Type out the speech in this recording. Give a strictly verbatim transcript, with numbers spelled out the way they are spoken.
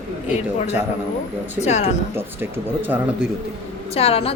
এরপর চার আনার মধ্যে আছে। চার আনা। টপসটা একটু বড়, চার আনা দুই রতি। চার আনা।